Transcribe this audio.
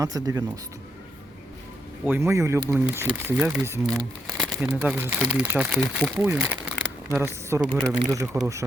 15,90. Ой, мої улюблені чіпси, я візьму. Я не так вже собі часто їх купую. Зараз 40 гривень, дуже хороша.